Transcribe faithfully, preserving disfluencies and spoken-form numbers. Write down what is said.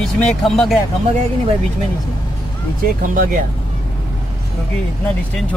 बीच में एक खंबा गया, खंबा गया कि नहीं भाई? बीच में नीचे नीचे एक खंबा गया, क्योंकि इतना डिस्टेंस।